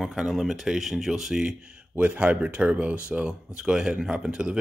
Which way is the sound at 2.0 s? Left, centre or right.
Right.